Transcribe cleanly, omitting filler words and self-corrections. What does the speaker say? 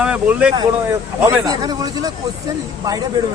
বললে কোনো হবে না। এখানে বলেছিল কোশ্চেন বাইরে বেরোবে।